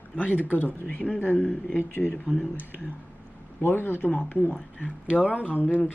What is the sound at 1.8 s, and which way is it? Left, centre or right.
Speech, left.